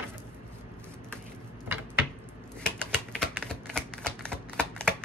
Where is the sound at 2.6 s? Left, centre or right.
Centre.